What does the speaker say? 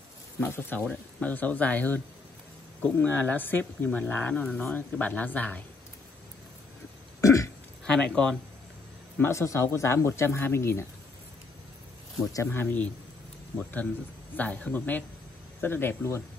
Mã số 6 đấy, mã số 6 dài hơn. Cũng lá xếp nhưng mà lá nó cái bản lá dài. Hai mẹ con. Mã số 6 có giá 120.000 ạ. 120.000. Một thân dài hơn 1 mét, rất là đẹp luôn.